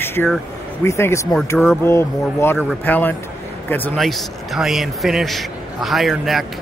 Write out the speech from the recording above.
We think it's more durable, more water repellent, gets a nice high-end finish, a higher neck.